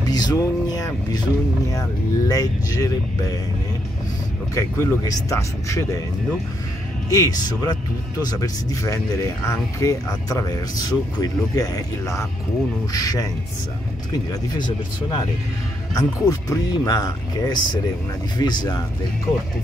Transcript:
Bisogna leggere bene, ok, quello che sta succedendo e soprattutto sapersi difendere anche attraverso quello che è la conoscenza. Quindi la difesa personale, ancor prima che essere una difesa del corpo.